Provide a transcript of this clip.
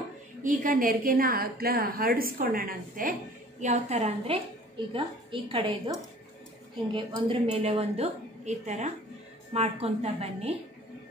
ಈಗ ನೆರಿಗೆನ ಅಗ್ಲ ಹರಡಿಸ್ಕೊಳ್ಳೋಣಂತೆ. ಯಾವ ಥರ ಅಂದರೆ, ಈಗ ಈ ಕಡೆದು ಹೀಗೆ ಒಂದ್ರ ಮೇಲೆ ಒಂದು ಈ ಥರ ಮಾಡ್ಕೊತ ಬನ್ನಿ.